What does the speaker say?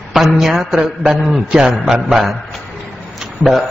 បញ្ញាត្រូវដឹងអញ្ចឹងបានបើ។